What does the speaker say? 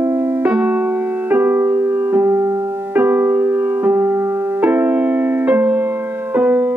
(no speech)